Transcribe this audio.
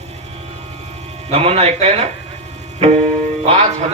नमन ऐकताय ना? 5000.